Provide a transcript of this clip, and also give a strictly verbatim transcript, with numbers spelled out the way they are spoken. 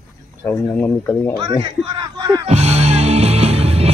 Sa unang mamit talingo.